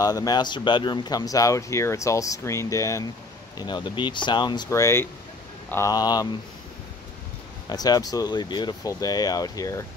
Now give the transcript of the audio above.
The master bedroom comes out here. It's all screened in. You know, the beach sounds great. That's absolutely beautiful day out here.